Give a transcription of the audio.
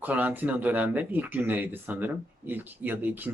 Karantina dönemlerinin ilk günleriydi sanırım. İlk ya da ikinci.